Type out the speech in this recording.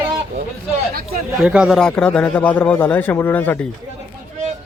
1011 धन्याचा बाजारभाव झाला आहे 100 जोड्यांसाठी.